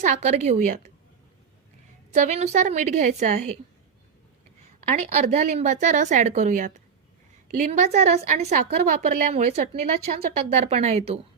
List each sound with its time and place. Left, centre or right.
0.0 s a woman's voice: right
2.1 s a woman's voice: right
4.9 s a woman's voice: right
5.5 s a woman's voice: right
9.3 s a woman's voice: right